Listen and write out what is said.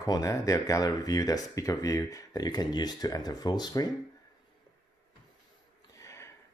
Corner, their gallery view, their speaker view that you can use to enter full screen.